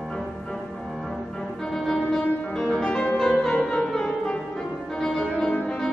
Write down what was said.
(no speech)